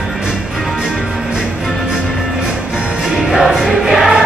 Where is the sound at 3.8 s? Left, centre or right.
Centre.